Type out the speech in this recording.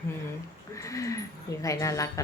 มีใครน่ารักกับ